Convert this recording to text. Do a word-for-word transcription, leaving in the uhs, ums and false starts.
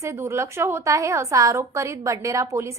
दुर्लक्ष होत आहे, असा आरोप करीत बडनेरा पोलीस.